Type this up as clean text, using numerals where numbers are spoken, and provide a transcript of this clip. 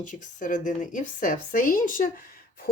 З середини і все. Все інше.